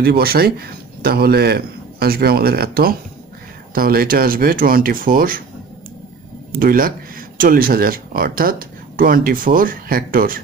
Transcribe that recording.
যদি বসাই তাহলে আসবে আমাদের এত, তাহলে এটা আসবে 24, 2,40,000, অর্থাৎ 24 হেক্টর।